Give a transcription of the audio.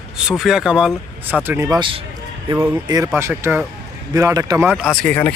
সুফিয়া কামাল ছাত্রীনিবাস এবং এর পাশে একটা বিরাট একটা মাঠ। আজকে এখানে।